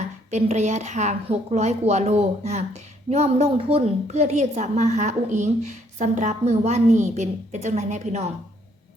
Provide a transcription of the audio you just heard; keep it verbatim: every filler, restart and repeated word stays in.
เป็นระยะทาง หกร้อย กว่าโลนะคะย่อมลงทุนเพื่อที่จะมาหาอุ๋งอิ๋งสำหรับมื้อวานนี้เป็นเป็นจังไดแน่พี่น้อง